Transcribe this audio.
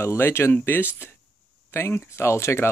Legend Beast thing, so I'll check it out.